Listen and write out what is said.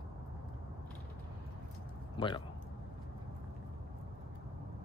Bueno.